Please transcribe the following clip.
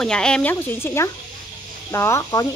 Của nhà em nhé cô chú anh chị nhá. Đó, có những.